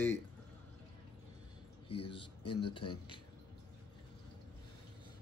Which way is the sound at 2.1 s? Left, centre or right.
Centre.